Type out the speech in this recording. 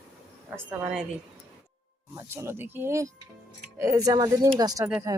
রাস্তা বানাই দিই। আমার চলো দেখি, এই যে আমাদের নিম গাছটা দেখায়।